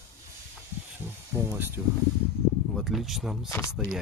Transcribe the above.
Все полностью в отличном состоянии.